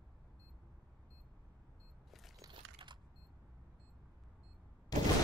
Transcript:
(no speech)